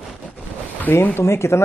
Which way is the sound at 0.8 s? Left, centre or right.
Left.